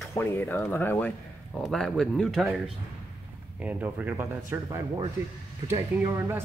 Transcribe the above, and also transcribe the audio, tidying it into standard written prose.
28 on the highway. All that with new tires. And don't forget about that certified warranty, protecting your investment.